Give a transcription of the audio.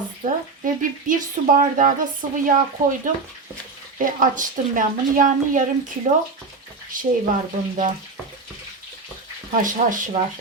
Ve bir su bardağı da sıvı yağ koydum ve açtım ben bunu. Yani yarım kilo şey var bunda. Haşhaş var.